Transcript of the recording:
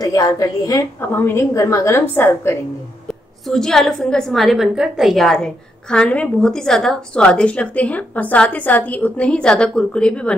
तैयार कर लिए हैं। अब हम इन्हें गर्मा गर्म सर्व करेंगे। सूजी आलू फिंगर्स हमारे बनकर तैयार हैं। खाने में बहुत ही ज़्यादा स्वादिष्ट लगते हैं और साथ ही साथ ये उतने ही ज़्यादा कुरकुरे भी।